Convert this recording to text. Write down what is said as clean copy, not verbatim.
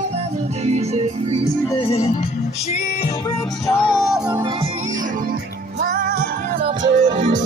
Than an easy feeling. She brings joy to me. How can I tell you?